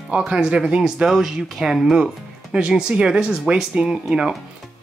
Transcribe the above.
All kinds of different things. Those you can move. And as you can see here, this is wasting, you know,